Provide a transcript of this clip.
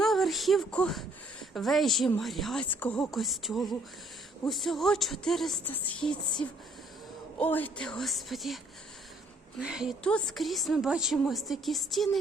На верхівку вежі Маріацького костьолу. Усього 400 східців. Ой ти, Господі. І тут скрізь ми бачимо ось такі стіни.